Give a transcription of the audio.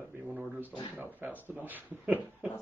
At me when orders don't get out fast enough.